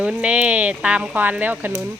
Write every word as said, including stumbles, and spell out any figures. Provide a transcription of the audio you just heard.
นุนแน่ตามควานแล้วขนุน